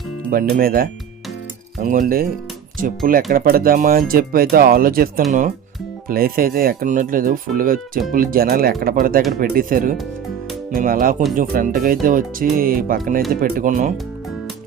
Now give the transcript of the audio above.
బండి మీద. అంగోండి చెప్పులు ఎక్కడ పెడదామా అని చెప్పి అయితే ఆలోచిస్తున్నాం. ప్లేస్ అయితే ఎక్కడ ఉండట్లేదు, ఫుల్గా చెప్పులు జనాలు ఎక్కడ పడితే అక్కడ పెట్టేశారు. మేము అలా కొంచెం ఫ్రంట్కి అయితే వచ్చి పక్కనైతే పెట్టుకున్నాం.